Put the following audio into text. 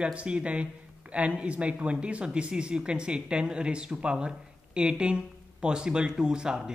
Have see the n is my 20, so this is, you can say, 10 raised to power 18 possible tours are there.